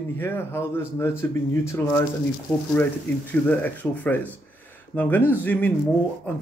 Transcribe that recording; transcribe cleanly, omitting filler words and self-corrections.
Here how those notes have been utilized and incorporated into the actual phrase. Now I'm going to zoom in more on.